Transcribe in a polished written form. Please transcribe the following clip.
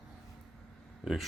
Якщо